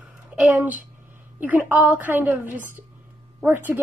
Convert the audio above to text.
And you can all kind of just work together.